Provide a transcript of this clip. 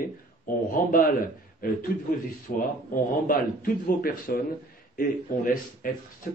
On remballe toutes vos histoires, on remballe toutes vos personnes et on laisse être ce